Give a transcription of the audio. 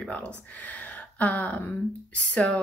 Bottles. So